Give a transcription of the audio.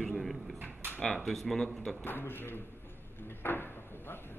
А, то есть так, Мы же.